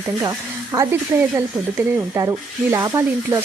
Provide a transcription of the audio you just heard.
విధంగా ఆర్థిక ప్రయోజనాలు పొందుతూనే ఉంటారు. మీ లాభాలు ఇంట్లో.